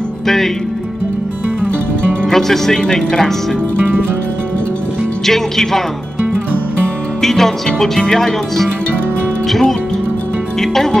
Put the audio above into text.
Tej procesyjnej trasy. Dzięki Wam, idąc i podziwiając trud i owoc.